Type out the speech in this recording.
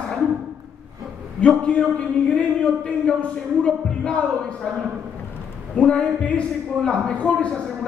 Salud. Yo quiero que mi gremio tenga un seguro privado de salud, una EPS con las mejores aseguradoras.